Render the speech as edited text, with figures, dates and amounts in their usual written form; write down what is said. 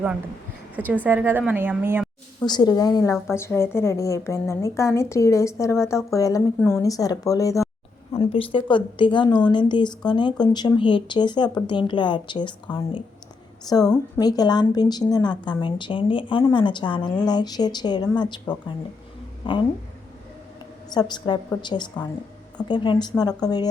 ఉంటుంది. సో చూసారు కదా, మన యమ్మీ ఉసిరికాయ నిలవ పచ్చడి అయితే రెడీ అయిపోయిందండి. కానీ 3 డేస్ తర్వాత ఒకవేళ మీకు నూనె సరిపోలేదు అనిపిస్తే కొద్దిగా నూనెని తీసుకొని కొంచెం హీట్ చేసి అప్పుడు దీంట్లో యాడ్ చేసుకోండి. సో మీకు ఎలా అనిపించిందో నాకు కమెంట్ చేయండి. అండ్ మన ఛానల్ని లైక్, షేర్ చేయడం మర్చిపోకండి. అండ్ సబ్స్క్రైబ్ కూడా చేసుకోండి. ఓకే ఫ్రెండ్స్, మరొక వీడియో.